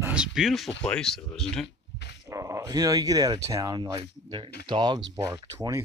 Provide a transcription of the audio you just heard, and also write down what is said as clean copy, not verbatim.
It's a beautiful place, though, isn't it? You know, you get out of town, like dogs bark 20.